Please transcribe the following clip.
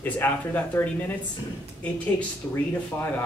Is after that 30 minutes, it takes 3 to 5